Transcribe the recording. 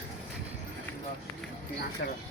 10. 10.